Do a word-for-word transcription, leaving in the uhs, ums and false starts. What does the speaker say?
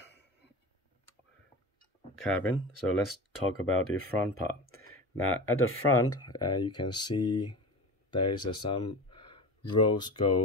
Cabin. So let's talk about the front part. Now at the front, uh, you can see there is a some rose gold.